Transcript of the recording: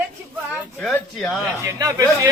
பேச்சியா? என்ன பேச்சு?